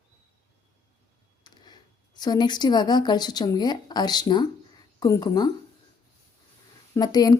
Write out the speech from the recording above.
So next ಇವಾಗ ಕಳಶ ಚೊಂಬಿಗೆ ಅರಿಶಿನ, ಕುಂಕುಮ ಮತ್ತು ಏನು.